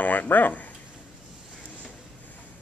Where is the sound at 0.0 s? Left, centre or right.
Left.